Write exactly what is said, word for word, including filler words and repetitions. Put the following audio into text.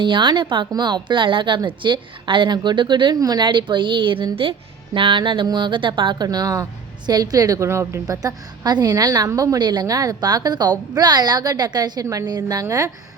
யானை பார்க்கும்போது அவ்வளோ அழகாக இருந்துச்சு. அதை நான் குடு குடுன்னு முன்னாடி போய் இருந்து நானும் அந்த முகத்தை பார்க்கணும், செல்ஃபி எடுக்கணும் அப்படின்னு பார்த்தா அதை என்னால் நம்ப முடியலைங்க. அதை பார்க்கறதுக்கு அவ்வளோ அழகாக டெக்கரேஷன் பண்ணியிருந்தாங்க.